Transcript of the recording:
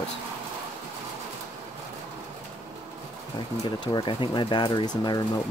If I can get it to work. I think my batteries in my remote